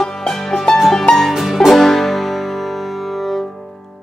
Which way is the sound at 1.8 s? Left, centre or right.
Centre.